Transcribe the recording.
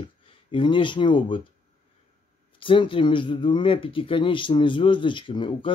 И внешний обод. В центре между двумя пятиконечными звездочками указан.